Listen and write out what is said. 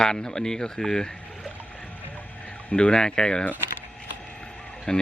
านครับ อันนี้ก็คือ ดูหน้าใกล้ก่อนครับ